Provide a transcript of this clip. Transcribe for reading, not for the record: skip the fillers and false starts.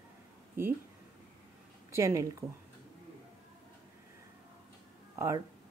ई channel को। और।